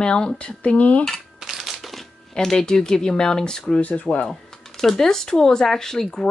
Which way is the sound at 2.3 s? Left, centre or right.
Centre.